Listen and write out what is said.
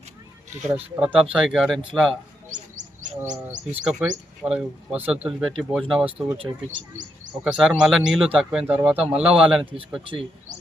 ఇక్కడ ప్రతాప్ సాయి గార్డెన్స్లో తీసుకుపోయి వాళ్ళ వసతులు పెట్టి భోజన వస్తువులు చేయించి ఒకసారి మళ్ళీ నీళ్లు తక్కువైన తర్వాత మళ్ళీ వాళ్ళని తీసుకొచ్చి.